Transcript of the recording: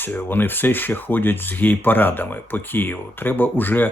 Вони все ще ходять з гей-парадами по Києву. Треба уже.